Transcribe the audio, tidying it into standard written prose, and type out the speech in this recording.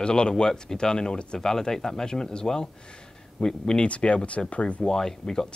There's a lot of work to be done in order to validate that measurement as well. We need to be able to prove why we got